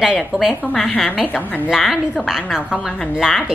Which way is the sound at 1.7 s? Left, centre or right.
Centre.